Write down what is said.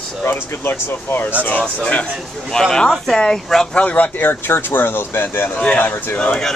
Brought us good luck so far. That's awesome. Yeah. Why not? I'll say. Probably rocked Eric Church wearing those bandanas a time or two. Huh?